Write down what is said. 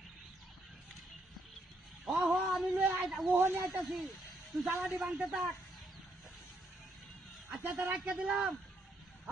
ও হো, আমি লই ওহনে আইতাছি, তুই জ্বালাটি ভাঙতে থাক। আচ্ছা, তো রাখিয়ে দিলাম।